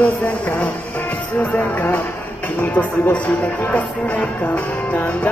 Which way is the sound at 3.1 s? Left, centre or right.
Left.